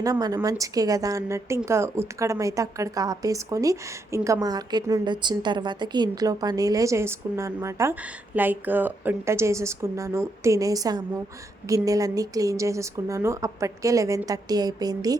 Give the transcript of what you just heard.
మన మంచికే కదా అన్నట్టు ఇంకా ఉతకడం అయితే అక్కడికి ఆపేసుకొని ఇంకా మార్కెట్ నుండి వచ్చిన తర్వాతకి ఇంట్లో పనిలే చేసుకున్నాను అనమాట. లైక్ వంట చేసేసుకున్నాను, తినేసాము, గిన్నెలన్నీ క్లీన్ చేసేసుకున్నాను. అప్పటికే 11:30 అయిపోయింది.